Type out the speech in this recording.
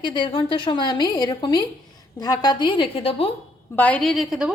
1.5 ঘন্টার সময় আমি এরকমই ঢাকা দিয়ে রেখে দেবো, বাইরে রেখে দেবো।